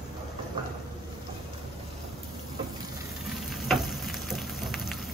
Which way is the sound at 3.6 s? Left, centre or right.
Centre.